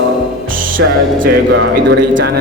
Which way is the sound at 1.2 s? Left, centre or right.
Right.